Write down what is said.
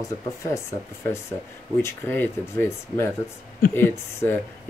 The professor which created these methods, it's.